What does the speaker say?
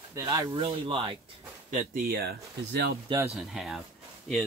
That I really liked that the Gazelle doesn't have is